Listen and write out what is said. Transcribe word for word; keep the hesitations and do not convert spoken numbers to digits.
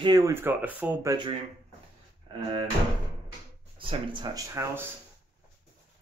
Here we've got a four bedroom um, semi-detached house.